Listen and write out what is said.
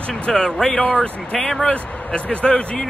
To radars and cameras is because those units